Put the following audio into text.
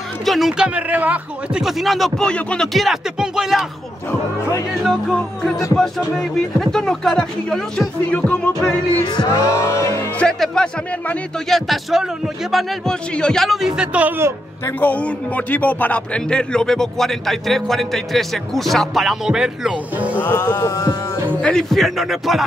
Yo nunca me rebajo, estoy cocinando pollo, cuando quieras te pongo el ajo. Oye, loco, ¿qué te pasa, baby? Esto no es carajillo, lo sencillo como Baileys. Se te pasa, mi hermanito, ya está solo, no lleva en el bolsillo, ya lo dice todo. Tengo un motivo para aprenderlo, bebo 43, 43 excusas para moverlo. El infierno no es para